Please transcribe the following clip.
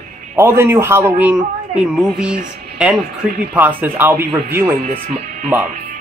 All the new Halloween movies and creepypastas I'll be reviewing this month.